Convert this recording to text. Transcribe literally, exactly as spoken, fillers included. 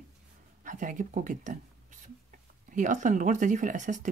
هتعجبكم جدا. هي أصلا الغرزة دي في الأساس.